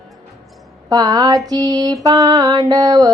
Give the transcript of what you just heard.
पाची Pandav.